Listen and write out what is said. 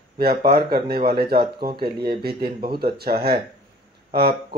व्यापार करने वाले जातकों के लिए भी दिन बहुत अच्छा है। आपको।